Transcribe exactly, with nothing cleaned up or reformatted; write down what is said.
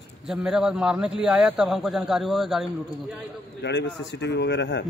जब मेरे पास मारने के लिए आया तब हमको जानकारी हुआ कि गाड़ी में लूट हो रहा। गाड़ी में सी C T V वगैरह है?